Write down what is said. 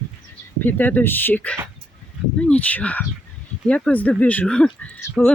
Піде дощик. Ну нічого, якось добіжу.